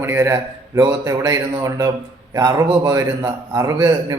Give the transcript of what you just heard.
മണി വരെ ലോകത്തെവിടെ ഇരുന്നു കൊണ്ടും അറിവ് പകരുന്ന, അറിവിന്.